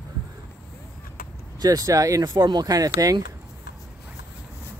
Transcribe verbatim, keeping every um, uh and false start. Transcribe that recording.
Just uh, informal kind of thing.